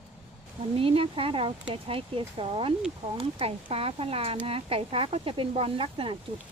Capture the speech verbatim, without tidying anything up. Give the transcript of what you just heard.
วันนี้นะคะเราจะใช้เกสรของไก่ฟ้าพระลานนะคะไก่ฟ้าก็จะเป็นบอลลักษณะจุด